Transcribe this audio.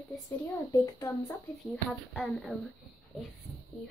This video a big thumbs up if you